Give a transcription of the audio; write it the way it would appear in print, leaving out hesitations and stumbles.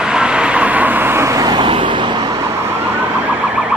(no speech)